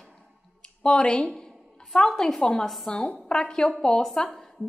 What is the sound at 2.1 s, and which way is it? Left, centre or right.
A woman's voice, centre.